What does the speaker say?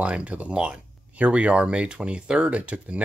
Lime to the lawn. Here we are, May 23rd. I took the